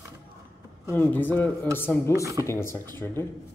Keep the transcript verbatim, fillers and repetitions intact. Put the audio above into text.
And these are uh, some loose fittings actually.